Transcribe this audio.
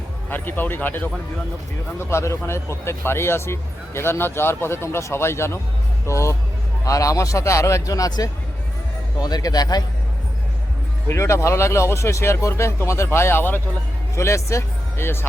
হারকি পাউড়ি ঘাটের ওখানে, বিবেকানন্দ ক্লাবের ওখানে প্রত্যেকবারই আসি কেদারনাথ যাওয়ার পথে, তোমরা সবাই জানো। তো আর আমার সাথে আরও একজন আছে, তোমাদেরকে দেখাই। ভিডিওটা ভালো লাগলে অবশ্যই শেয়ার করবে। তোমাদের ভাই আবারও চলে এসছে। এই যে।